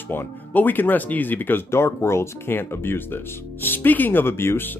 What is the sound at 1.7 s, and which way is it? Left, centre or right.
Speech, left.